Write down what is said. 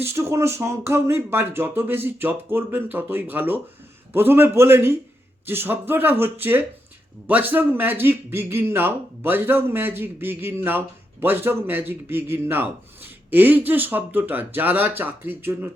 নির্দিষ্ট কোনো সংখ্যাও নেই, বাট যত বেশি জপ করবেন ততই ভালো। প্রথমে বলে নিই যে শব্দটা হচ্ছে Bajrang magic begin now, Bajrang magic begin now, Bajrang magic begin now. এই যে শব্দটা যারা চাকরির জন্য